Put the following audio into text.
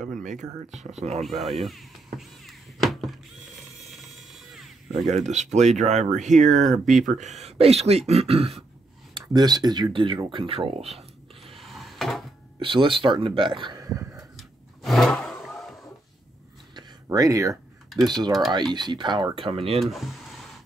Megahertz? That's an odd value. I got a display driver here, a beeper. Basically, this is your digital controls. So let's start in the back. Right here, this is our IEC power coming in.